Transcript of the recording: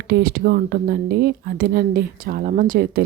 టేస్ట్గా ఉంటుందండి. అదేనండి, చాలామంది.